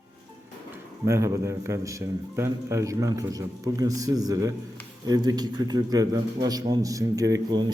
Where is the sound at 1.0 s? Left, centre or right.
Centre.